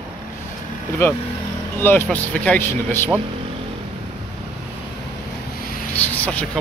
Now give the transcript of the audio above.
Bit of a low specification of this one. It's such a